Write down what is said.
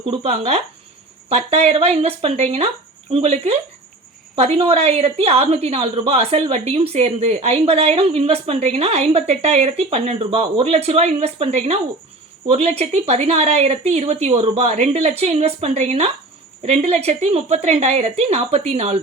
கொடுப்பாங்க. 10,000 ரூபாய் இன்வெஸ்ட் பண்ணுறீங்கன்னா உங்களுக்கு 11,604 ரூபாய் அசல் வட்டியும் சேர்ந்து. 50,000 இன்வெஸ்ட் பண்ணுறீங்கன்னா 58,012 ரூபாய். 1 லட்ச ரூபா இன்வெஸ்ட் பண்ணுறீங்கன்னா 1,16,021 ரூபாய். 2 லட்சம் இன்வெஸ்ட் பண்ணுறீங்கன்னா 2,32,044.